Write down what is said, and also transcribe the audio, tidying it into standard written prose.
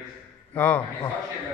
آه.